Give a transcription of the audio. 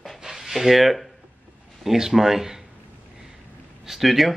Here is my studio.